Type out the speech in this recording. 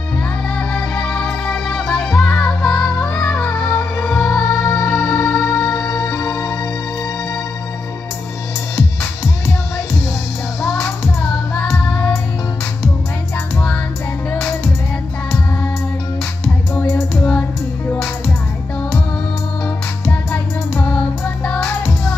La la la la la la bài ca vang bao đường. Em yêu môi trường giờ bóng cờ bay, cùng em trang ngoan rèn nữ luyện tài, thầy cô yêu thương thì đùa giải tố, cha canh ước mơ vươn tới.